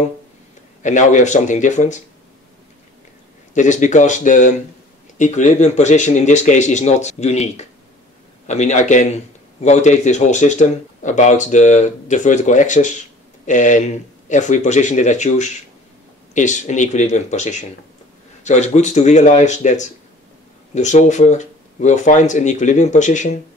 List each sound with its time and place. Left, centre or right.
0.8 s speech: left
3.5 s speech: left